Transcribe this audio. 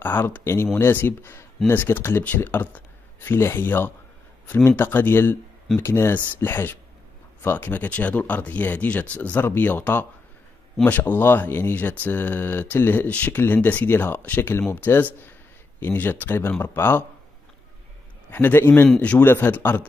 عرض يعني مناسب. الناس كتقلب تشري أرض فلاحية في المنطقة ديال مكناس الحاجب. فكما كتشاهدوا الأرض هي هذه، جات زربيه وطا وما شاء الله، يعني جات الشكل الهندسي ديالها شكل ممتاز، يعني جات تقريبا مربعه. حنا دائما جولة في هذه الأرض.